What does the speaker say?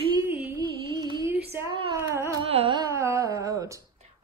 Peace out.